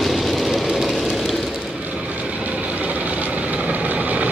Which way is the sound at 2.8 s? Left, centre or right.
Right.